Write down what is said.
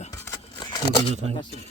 Şurada zaten.